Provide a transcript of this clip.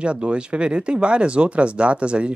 Dia 2 de fevereiro. Tem várias outras datas ali.